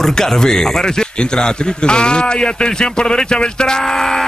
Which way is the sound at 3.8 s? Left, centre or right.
Centre.